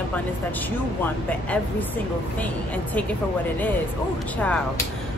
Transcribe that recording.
Abundance that you want, but every single thing, and take it for what it is. Oh, child.